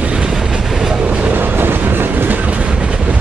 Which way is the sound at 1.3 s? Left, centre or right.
Right.